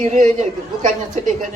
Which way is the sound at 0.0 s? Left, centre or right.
Right.